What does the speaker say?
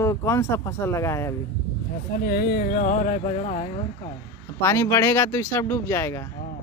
कौन सा फसल लगा है अभी? फसल यही रहर है, बजरा है और का है। पानी बढ़ेगा तो ये सब डूब जाएगा। हाँ।